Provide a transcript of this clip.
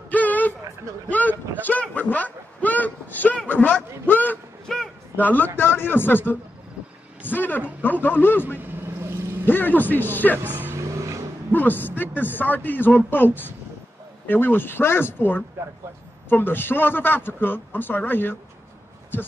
Give with ship. With what? With ship. With what? With ship. Now look down here, sister. Zena, don't lose me. Here you see ships. We were sticked as sardines on boats, and we was transported from the shores of Africa, I'm sorry, right here, to